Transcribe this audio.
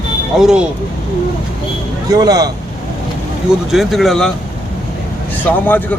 ಅವರು ಕೇವಲ ಈ ಒಂದು ಜಯಂತಿಗಳೆಲ್ಲ ಸಾಮಾಜಿಕ.